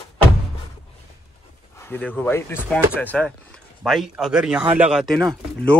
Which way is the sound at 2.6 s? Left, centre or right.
Centre.